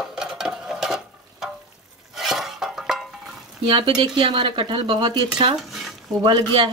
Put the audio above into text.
यहाँ पे देखिए हमारा कटहल बहुत ही अच्छा उबल गया है।